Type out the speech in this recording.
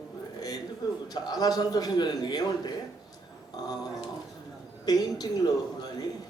ఎందుకు చాలా సంతోషం కలిగింది ఏమంటే పెయింటింగ్లో కానీ.